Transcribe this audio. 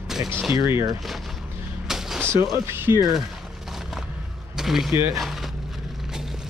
Exterior. So up here we get